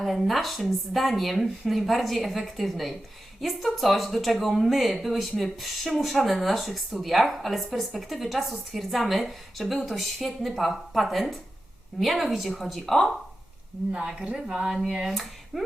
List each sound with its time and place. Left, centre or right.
0.0 s speech: centre
13.9 s speech: centre